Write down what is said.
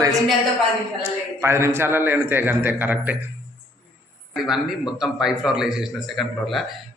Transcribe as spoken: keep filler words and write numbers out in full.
ఎండలతో పది నిమిషాలలో. పది నిమిషాలలో ఎండితే అంతే, కరెక్టే. ఇవన్నీ మొత్తం పై ఫ్లోర్లో వేసేసిన, సెకండ్ ఫ్లోర్లో.